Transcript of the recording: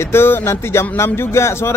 Itu nanti jam 6 juga sore.